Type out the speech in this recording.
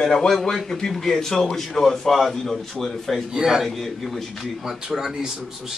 Now, where can people get in tune with you, know, as far as, you know, the Twitter, Facebook, how they get with you, G? My Twitter, I need some.